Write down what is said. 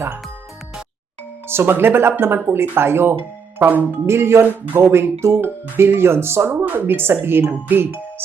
So mag-level up naman po ulit tayo from million going to billion. So ano ang ibig sabihin ng B?